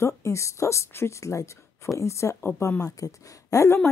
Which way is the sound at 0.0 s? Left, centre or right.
Left.